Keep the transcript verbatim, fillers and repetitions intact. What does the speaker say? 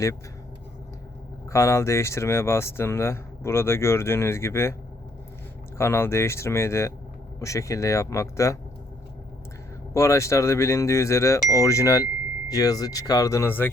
Kanal değiştirmeye bastığımda burada gördüğünüz gibi kanal değiştirmeyi de bu şekilde yapmakta. Bu araçlarda bilindiği üzere orijinal cihazı çıkardığınızda.